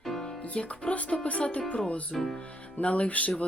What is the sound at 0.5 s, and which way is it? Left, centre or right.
Speech, left.